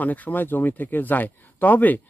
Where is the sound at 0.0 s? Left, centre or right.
Left.